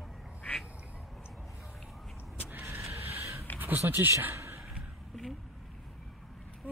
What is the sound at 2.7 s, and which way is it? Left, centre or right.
Vehicle, right.